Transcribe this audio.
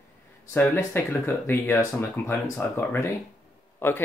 So let's take a look at the some of the components that I've got ready. Okay,